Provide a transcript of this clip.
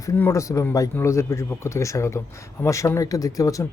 Motors এবং bike নলেজের পেটির পক্ষ থেকে স্বাগতম। আমার সামনে একটা দেখতে পাচ্ছেন।